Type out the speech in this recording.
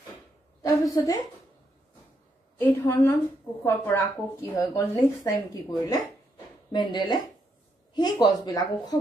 তাৰপিছতে এই ধৰণৰ কোষৰ পৰা আকৌ কি হৈ গ'ল? নেক্সট টাইম কি কৰিলে মেণ্ডেলে? সেই গছবিলাক ওখ।